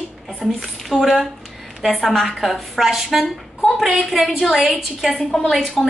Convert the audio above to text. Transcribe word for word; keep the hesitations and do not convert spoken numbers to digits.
Essa mistura dessa marca Freshman. Comprei creme de leite, que assim como leite condensado,